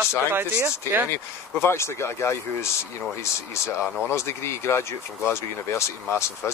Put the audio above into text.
Scientists to any. We've actually got a guy who's, you know, he's an honours degree graduate from Glasgow University in Maths and Physics.